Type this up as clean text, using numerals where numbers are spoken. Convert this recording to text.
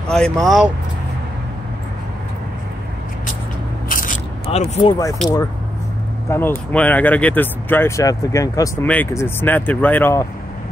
I'm out of 4x4. God knows when I gotta get this drive shaft again custom made because it snapped it right off.